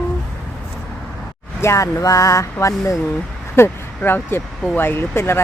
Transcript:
ย่านว่าวันหนึ่ง เราเจ็บป่วยหรือเป็นอะไร